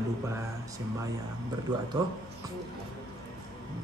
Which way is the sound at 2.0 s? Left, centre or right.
Centre.